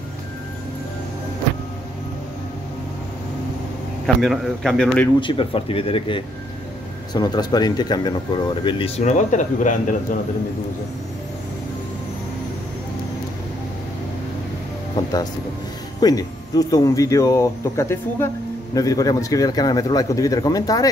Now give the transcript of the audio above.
Cambiano le luci per farti vedere che sono trasparenti e cambiano colore, bellissimo. Una volta era più grande la zona delle meduse. Fantastico. Quindi, giusto un video toccata e fuga. Noi vi ricordiamo di iscrivervi al canale, mettere un like, condividere e commentare.